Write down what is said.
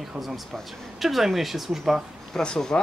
Chodzą spać. Czym zajmuje się służba prasowa?